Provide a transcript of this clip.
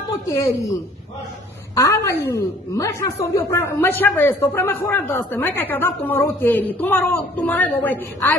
Keri. Ava imi, me chas ovri opre me čhavesto, opre me chorandaste, me kaj kadav tumaro keri, tumare love, aj.